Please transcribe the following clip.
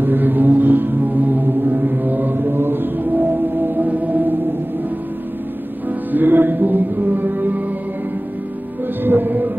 Busco una razón, si al encontrarla es para.